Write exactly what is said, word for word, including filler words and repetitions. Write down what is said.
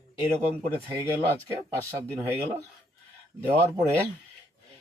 এরকম করে থেকে গেল। আজকে পাঁচ সাত দিন হয়ে গেল। দেওয়ার পরে।